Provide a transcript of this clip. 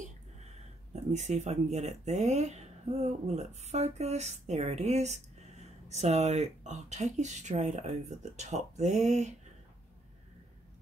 Let me see if I can get it there. Oh, will it focus? There it is. So I'll take you straight over the top there.